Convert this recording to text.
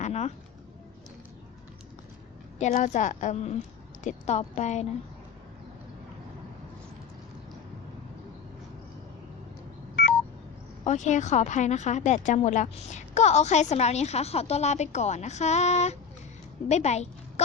เนาะ เดี๋ยวเราจะ ติดต่อไปนะ โอเคขออภัยนะคะ แบตจะหมดแล้ว ก็โอเคสำหรับวันนี้ค่ะ ขอตัวลาไปก่อนนะคะ บ๊ายบาย